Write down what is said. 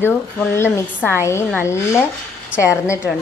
ഇത് ഫുള്ള് മിക്സായി നല്ല ചേർന്നിട്ടുണ്ട്.